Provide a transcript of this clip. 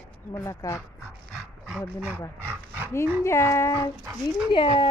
मुलाकात बहुत दिनों बाद। Ginger ginger.